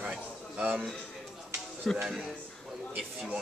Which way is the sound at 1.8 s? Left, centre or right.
Centre.